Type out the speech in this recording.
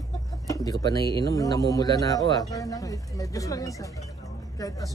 Hindi ko pa naiinom, namumula na ako ah. Kayo ng may promesa. Kahit.